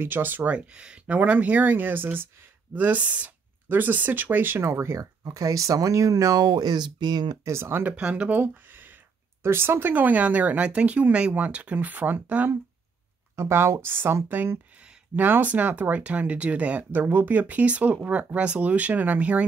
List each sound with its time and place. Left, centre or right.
0.0 s speech: right
7.4 s speech: right
7.9 s speech: centre
13.4 s speech: right